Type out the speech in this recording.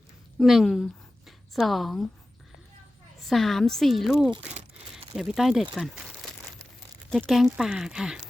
หนึ่ง สอง สามสี่ลูก เดี๋ยวพี่ต้อยเด็ดก่อน จะแกงป่าค่ะ